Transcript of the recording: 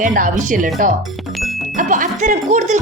ആവശ്യമില്ല കേട്ടോ. അപ്പൊ അത്തരം കൂടുതൽ